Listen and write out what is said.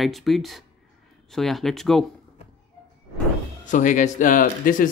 Write speeds. So yeah, let's go. So hey guys, this is